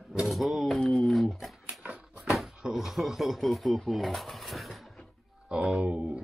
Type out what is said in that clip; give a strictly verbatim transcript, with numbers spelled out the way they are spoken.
Oh ho. Ho ho ho ho. Oh.